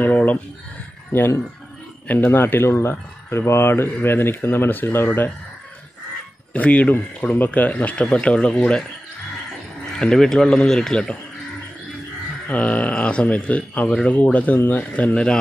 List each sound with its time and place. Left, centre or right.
0.0 s a sound: left
1.1 s speech: left
6.5 s speech: left
9.9 s speech: centre
12.4 s speech: left